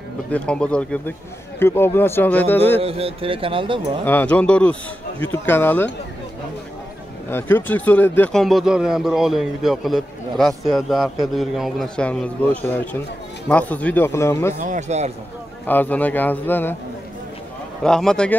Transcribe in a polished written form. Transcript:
Bir dehqon bozoriga kirdik. Ko'p obunachilarimiz aytadi. O'sha telekanalda bu. Ha, Jondor Uz YouTube kanali. Ko'pchilik so'raydi, dehqon bozorini ham bir oling video qilib. Rossiyada, orqada yurgan obunachilarimiz bor, o'shalar uchun maxsus video qilamiz. Hamma narsa arzon. Arzon ekan, azizlar. Rahmat aka.